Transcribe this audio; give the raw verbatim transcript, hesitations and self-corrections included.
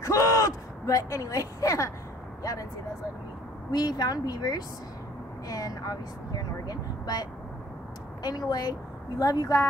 Cold! But anyway, y'all didn't see that side of me. We found beavers, and obviously here in Oregon. But anyway, we love you guys.